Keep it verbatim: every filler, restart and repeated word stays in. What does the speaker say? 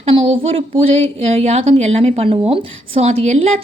நம்ம ஒவ்வொரு பூஜை, யாகம் எல்லாமே பண்ணுவோம். ஸோ அது எல்லா.